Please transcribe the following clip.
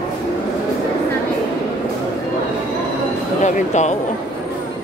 Ang daming tao. Oh.